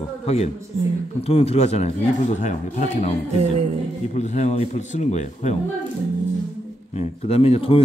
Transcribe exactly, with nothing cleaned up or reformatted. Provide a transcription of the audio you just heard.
확인. 그럼 동영 들어갔잖아요. 그럼 이 폴더 사용. 파랗게 나오면 되죠. 네네네. 이 폴더 사용하고 이 폴더 쓰는 거예요. 허용. 예. 그 다음에 이제 동영.